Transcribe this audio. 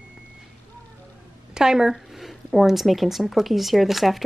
Timer. Warren's making some cookies here this afternoon.